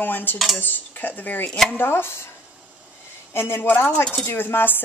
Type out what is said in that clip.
Going to just cut the very end off. And then what I like to do with my